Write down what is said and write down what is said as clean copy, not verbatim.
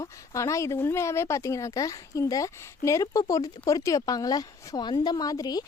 ஆனால் இது உண்மையாகவே பார்த்தீங்கன்னாக்கா இந்த நெருப்பு பொருத்தி வைப்பாங்களே, ஸோ அந்த மாதிரி.